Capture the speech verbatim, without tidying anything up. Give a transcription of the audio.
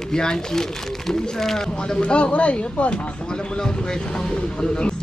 Bianchi. Yung sa, kung alam mo lang, Oh, kuray, upon. Kung alam mo lang ang presyo ng ano ng